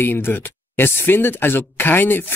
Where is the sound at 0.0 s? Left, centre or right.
Left.